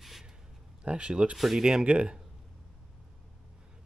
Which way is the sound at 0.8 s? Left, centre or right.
Right.